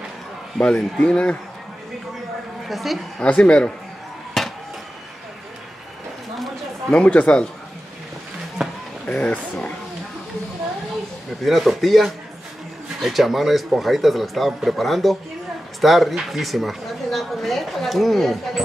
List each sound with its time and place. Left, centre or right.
0.6 s speech: centre
2.7 s a woman's voice: centre
3.2 s speech: centre
4.4 s chop: centre
6.9 s speech: centre
8.6 s a sound: centre
9.0 s speech: left
11.4 s a woman's voice: centre